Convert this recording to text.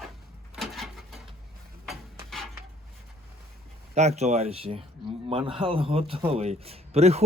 Так, товариші, мангал готовий. Приходьте.